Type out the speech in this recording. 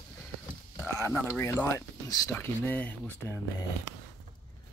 Another rear light stuck in there. What's down there?